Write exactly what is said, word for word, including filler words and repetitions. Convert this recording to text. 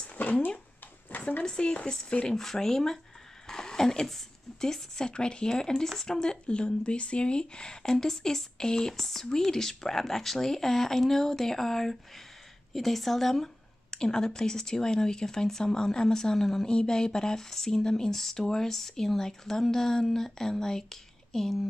Thing. So I'm gonna see if this fit in frame, and it's this set right here, and this is from the Lundby series, and this is a Swedish brand actually. Uh, I know they are, they sell them in other places too. I know you can find some on Amazon and on eBay, but I've seen them in stores in like London and like in